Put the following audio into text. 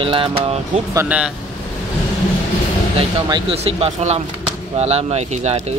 Làm Husqvarna dành cho máy cưa xích 365, và lam này thì dài tới.